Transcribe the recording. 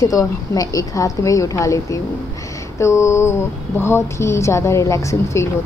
तो मैं एक हाथ में ही उठा लेती हूँ। तो बहुत ही ज़्यादा रिलैक्सिंग फील होता।